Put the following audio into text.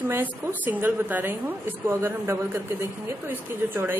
मैं इसको सिंगल बता रही हूँ, इसको अगर हम डबल करके देखेंगे तो इसकी जो चौड़ाई